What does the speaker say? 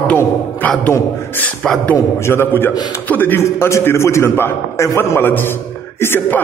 Pardon, pardon, pardon, Jonathan Kodia. Toi, te dis, anti-téléphone, tu n'aimes pas. Invente maladie. Il ne sait pas.